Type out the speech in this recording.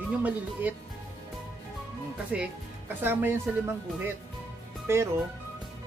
Yun yung maliliit. Kasi kasama yan sa limang guhit. Pero,